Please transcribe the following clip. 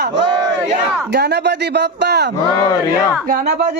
Ganapati Bappa Ganapati.